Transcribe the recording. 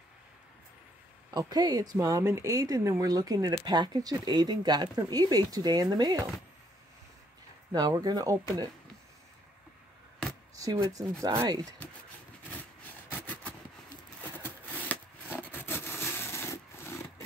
Okay, it's Mom and Aiden, and we're looking at a package that Aiden got from eBay today in the mail. Now we're going to open it. See what's inside.